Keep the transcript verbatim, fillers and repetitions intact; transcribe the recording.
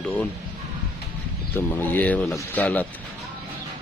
Doon. Ito mga yero nagkalat.